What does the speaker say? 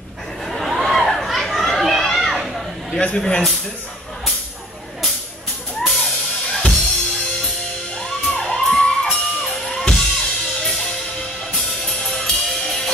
You guys move your hands like this?